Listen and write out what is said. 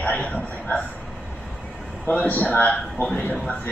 ありがとうございます。この列車は遅れております。